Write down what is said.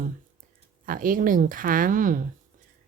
ถัก x 1 ครั้ง